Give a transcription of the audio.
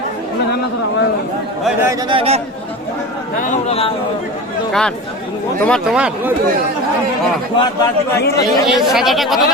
কার? তোমার? এই সাদাটা কত?